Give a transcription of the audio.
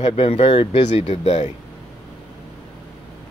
Have been very busy today.